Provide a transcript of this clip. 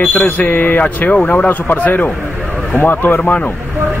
13HO, un abrazo, parcero. ¿Cómo va todo, hermano?